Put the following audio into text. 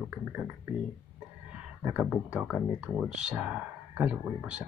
Kami kagab-i. Nakabugtaw kami tungod sa kaluoy mo sa